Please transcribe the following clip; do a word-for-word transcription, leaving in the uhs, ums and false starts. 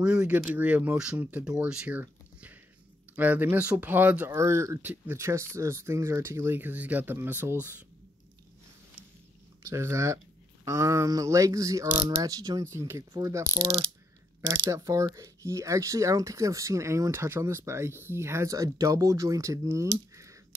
Really good degree of motion with the doors here. Uh, the missile pods are, the chest, those things are articulated because he's got the missiles. So there's that. Um, legs are on ratchet joints. You can kick forward that far, back that far. He actually, I don't think I've seen anyone touch on this, but he has a double jointed knee.